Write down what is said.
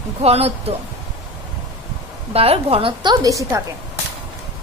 ঘনত্ব, বায়ুর ঘনত্ব বেশি থাকে।